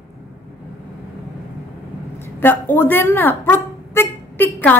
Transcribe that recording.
তা ওদের না প্রত্যেকটি কাজ।